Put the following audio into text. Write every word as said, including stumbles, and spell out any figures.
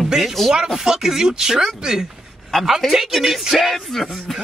Bitch, why the fuck is you tripping? I'm, I'm taking, taking these chances.